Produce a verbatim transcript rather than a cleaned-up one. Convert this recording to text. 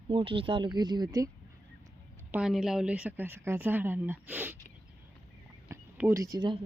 Motor चालू केली होती, पाणी लावलंय सकाळ सकाळ झाडांना. पोरीची झाड.